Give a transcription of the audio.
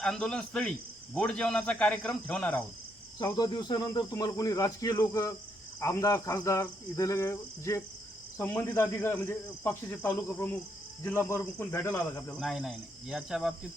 आंदोलनस्थळी गोड जेवणाचा कार्यक्रम ठेवणार आहोत. 14 दिवसानंतर तुम्हाला कोणी राजकीय लोक, आमदार, खासदार, इथले जे संबंधित अधिकारी, म्हणजे पक्षाचे तालुका प्रमुख, जिल्हा प्रमुख कोण भेटायला आला का आपल्याला? नाही नाही नाही, याच्या बाबतीत.